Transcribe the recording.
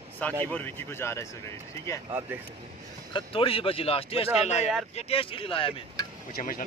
साकिब और विकी को जा रहा है इसका क्रेडिट, ठीक है? आप देख सकते हैं। थोड़ी सी बची लास्ट, टेस्ट के लिए लाया यार, ये टेस्ट के लिए लाया मैं। वो चम्मच।